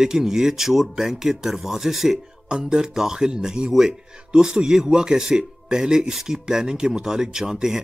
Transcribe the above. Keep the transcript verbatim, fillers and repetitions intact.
लेकिन ये चोर बैंक के दरवाजे से अंदर दाखिल नहीं हुए। दोस्तों, ये हुआ कैसे, पहले इसकी प्लानिंग के मुतालिक जानते हैं।